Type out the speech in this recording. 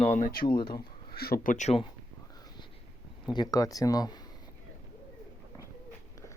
Не чули там, що по чому, яка ціна.